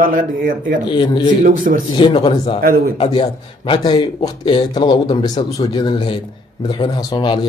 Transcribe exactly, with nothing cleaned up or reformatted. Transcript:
Laga dhigay iga dhan si loogu sabarsiiyo. Yay noqonaysaa. Aad u weyn. Aad iyo aad. Maxay tahay waqti eh, talada ugu dambeysa aad usoo jeedin lahayd madaxweynaha Soomaaliya?